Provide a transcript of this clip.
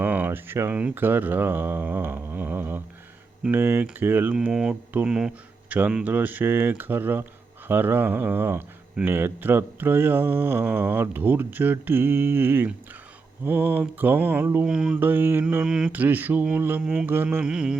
శంకరా నే కేల్మోట్టును చంద్రశేఖర హర నేత్రత్రయా ధూర్జటి. ఆ కాలుండైనన్ త్రిశూలముగనన్.